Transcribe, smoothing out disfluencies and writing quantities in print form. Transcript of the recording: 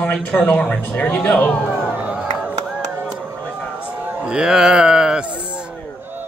Turn orange. There you go. Yes.